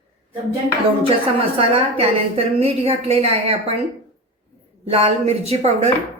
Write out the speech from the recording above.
लोणच्याचा मसाला, त्यानंतर मीठ घातलेलं आहे आपण, लाल मिरची पावडर.